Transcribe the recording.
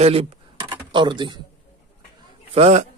سالب أرضي.